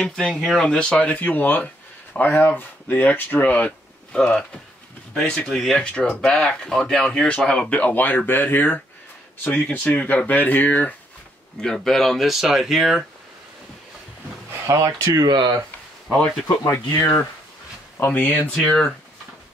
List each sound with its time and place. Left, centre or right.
0.0 s speech: centre
4.2 s speech: centre
7.9 s speech: left
11.6 s speech: centre
14.7 s speech: right
15.2 s speech: right
16.7 s speech: left
18.6 s speech: centre